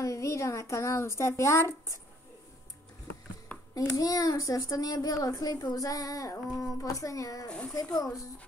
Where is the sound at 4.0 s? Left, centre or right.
Left.